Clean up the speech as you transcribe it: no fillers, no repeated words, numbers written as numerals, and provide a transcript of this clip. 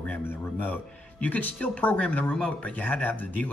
In the remote. You could still program in the remote, but you had to have the dealer.